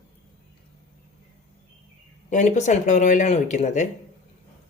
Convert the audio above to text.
ഞാനിപ്പോൾ സൺഫ്ലവർ ഓയിലാണ് ഒഴിക്കുന്നത്.